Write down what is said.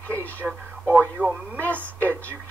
Or your miseducation.